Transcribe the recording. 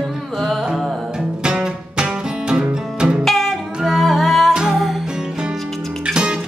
Anymore. Anymore.